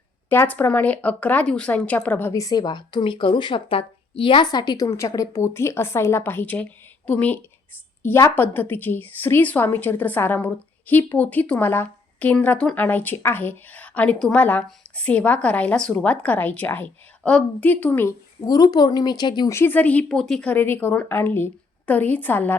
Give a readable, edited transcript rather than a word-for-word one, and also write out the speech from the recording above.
त्याचप्रमाणे 11 दिवसांच्या प्रभावी सेवा तुम्ही करू शकतात. यासाठी तुमच्याकडे पोथी असायला पाहिजे. तुम्ही या पद्धतीची श्री स्वामी चरित्र सारामृत ही पोथी तुम्हाला केंद्रातून आणायची आहे आणि तुम्हाला सेवा करायला सुरुवात करायची आहे. अगदी तुम्ही गुरुपौर्णिमेच्या दिवशी जरी ही पोथी खरेदी करून आणली तरी चालणार.